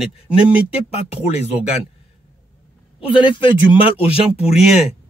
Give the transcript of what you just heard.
Ne mettez pas trop les organes. Vous allez faire du mal aux gens pour rien.